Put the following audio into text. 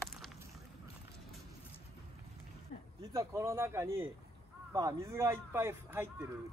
実はこの中に、水がいっぱい入ってる。